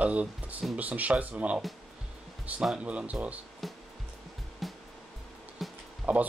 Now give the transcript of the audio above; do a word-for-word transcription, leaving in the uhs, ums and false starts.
Also das ist ein bisschen scheiße, wenn man auch snipen will und sowas. Aber